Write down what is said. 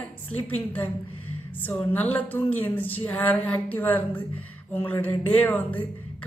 Sleeping time. So நல்லா தூங்கி எழுந்திரிச்சி ஆக்டிவாக இருந்து உங்களோட டே வந்து.